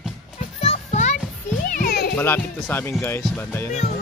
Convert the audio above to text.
It's so fun. See it. Malapit to sa amin, guys, banda yun.